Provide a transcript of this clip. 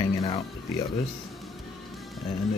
Hanging out with the others. And